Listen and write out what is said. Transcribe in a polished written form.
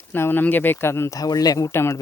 ನಾವು ನಮಗೆ ಬೇಕಾದಂತಹ ಒಳ್ಳೆಯ ಊಟ ಮಾಡಬೇಕು.